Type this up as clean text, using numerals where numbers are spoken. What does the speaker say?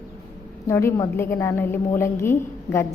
ನೋಡಿ, ಮೊದಲಿಗೆ ನಾನು ಇಲ್ಲಿ ಮೂಲಂಗಿ, ಗಜ್ಜರಿ.